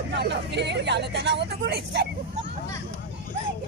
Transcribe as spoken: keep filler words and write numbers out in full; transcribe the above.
මට මේ යන තැන අමතක වුණේ.